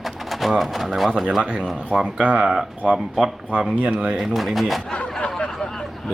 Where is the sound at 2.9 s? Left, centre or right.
Centre.